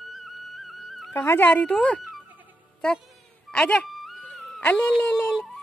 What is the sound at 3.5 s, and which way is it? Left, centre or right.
Speech, centre.